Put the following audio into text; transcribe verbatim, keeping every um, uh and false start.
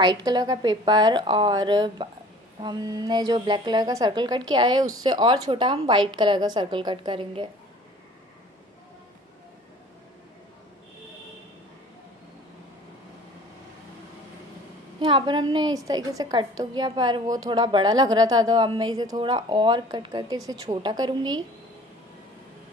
White colour का paper और हमने जो ब्लैक कलर का सर्कल कट किया है उससे और छोटा हम वाइट कलर का सर्कल कट करेंगे। यहाँ पर हमने इस तरीके से कट तो किया पर वो थोड़ा बड़ा लग रहा था, तो अब मैं इसे थोड़ा और कट करके इसे छोटा करूँगी।